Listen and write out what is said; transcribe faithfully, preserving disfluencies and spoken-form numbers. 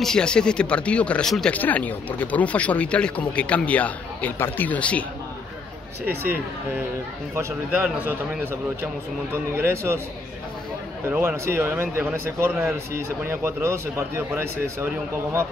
Si haces de este partido que resulta extraño, porque por un fallo arbitral es como que cambia el partido en sí. Sí, sí, eh, un fallo arbitral, nosotros también desaprovechamos un montón de ingresos, pero bueno, sí, obviamente con ese córner, si se ponía cuatro dos, el partido por ahí se, se abría un poco más.